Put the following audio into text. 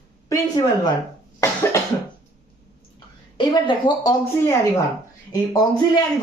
Principal verb. এবার দেখো auxiliary verb. এই অক্সিলিয়ারি।